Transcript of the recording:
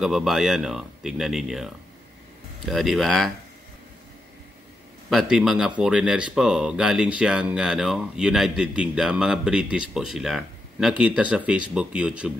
Kababayan, no? Tignan ninyo. Di ba? Pati mga foreigners po, galing siyang United Kingdom, mga British po sila. Nakita sa Facebook, YouTube.